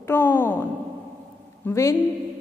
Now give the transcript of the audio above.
Tone. Win.